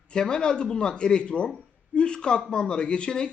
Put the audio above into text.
Temel halde bulunan elektron üst katmanlara geçerek